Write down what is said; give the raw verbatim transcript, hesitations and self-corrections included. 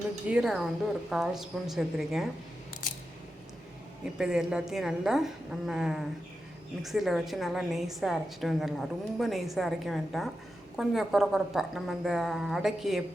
ஜீரகம் வந்து ஒரு கால் ஸ்பூன் சேர்த்துருக்கேன். இப்போ இது எல்லாத்தையும் நல்லா நம்ம மிக்சியில் வச்சு நல்லா நெய்ஸாக அரைச்சிட்டு வந்துடலாம். ரொம்ப நெய்ஸாக அரைக்க வேண்டாம், கொஞ்சம் கொர கொரப்பாக நம்ம அந்த அடைக்கி.